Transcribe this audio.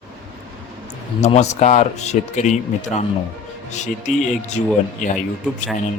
नमस्कार शेतकरी मित्रांनो, शेती एक जीवन या यूट्यूब चॅनल.